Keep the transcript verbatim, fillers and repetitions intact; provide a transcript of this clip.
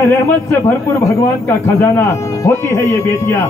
रहमत से भरपूर भगवान का खजाना होती है ये बेटियां।